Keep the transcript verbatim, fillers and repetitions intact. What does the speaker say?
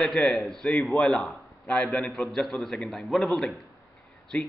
It is. See, voila. I have done it for just for the second time. Wonderful thing. See,